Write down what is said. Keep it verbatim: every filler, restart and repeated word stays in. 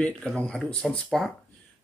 Kalong hadu sanspa.